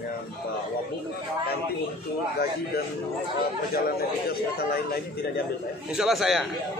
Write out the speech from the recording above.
Pak Wabup, nanti untuk gaji dan perjalanan dinas serta lain-lain tidak diambil, Pak ya? Insya Allah saya.